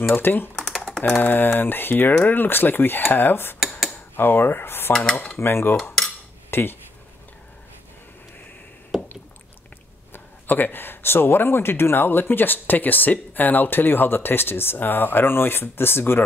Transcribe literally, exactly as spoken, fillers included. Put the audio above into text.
Melting, and here looks like we have our final mango tea. Okay, so what I'm going to do now, let me just take a sip and I'll tell you how the taste is. Uh, I don't know if this is good or